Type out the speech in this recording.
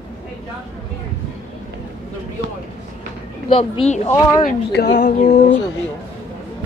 Hey Josh, come here. The real ones. The VR goggles. Those are real.